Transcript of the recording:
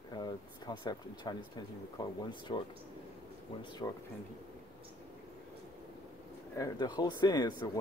Concept in Chinese painting we call one stroke painting. The whole thing is.